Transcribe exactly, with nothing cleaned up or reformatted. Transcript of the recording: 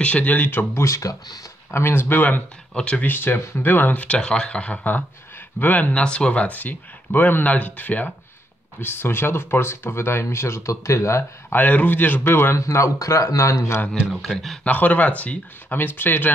Się nie liczą, buźka. A więc byłem, oczywiście, byłem w Czechach, ha, ha, ha. Byłem na Słowacji, byłem na Litwie. Z sąsiadów Polski to wydaje mi się, że to tyle, ale również byłem na Ukra... na, na nie na Ukrainie, na Chorwacji, a więc przejeżdżałem.